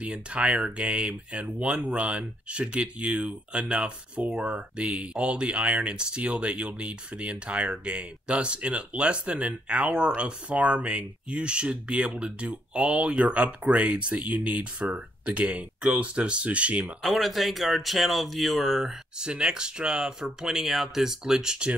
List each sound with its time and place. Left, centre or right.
0.0 s speech: right
17.0 s speech: centre
19.1 s speech: right